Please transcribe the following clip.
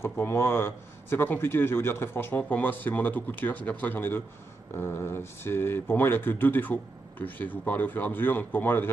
Pour moi, c'est pas compliqué, je vais vous dire très franchement, pour moi c'est mon ato coup de cœur, c'est bien pour ça que j'en ai deux. Pour moi, il a que deux défauts, que je vais vous parler au fur et à mesure. Donc pour moi, là, déjà,